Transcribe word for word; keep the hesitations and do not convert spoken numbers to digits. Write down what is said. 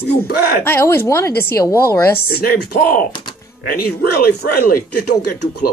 You bet. I always wanted to see a walrus. His name's Paul, and he's really friendly. Just don't get too close.